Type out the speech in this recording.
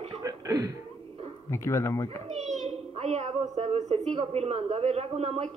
Aquí va la mueca. Ay, a vos, se sigo filmando. A ver, haga una mueca.